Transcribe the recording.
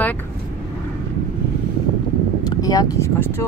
Jakiś kościółek.